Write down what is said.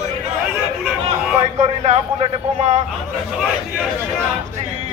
ভয় করি না বুলেট বোমা।